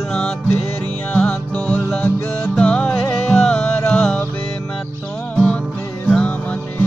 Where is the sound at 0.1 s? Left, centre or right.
Centre.